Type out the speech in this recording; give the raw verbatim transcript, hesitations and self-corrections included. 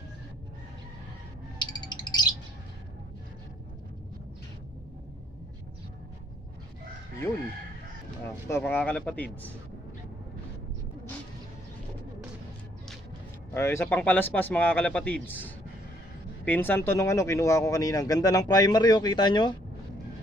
Yun. Ah, ito mga kalapatids. Uh, isa pang palaspas mga kalapatids. Pinsan to nung ano, kinuha ko kanina. Ganda ng primary oh, kita nyo?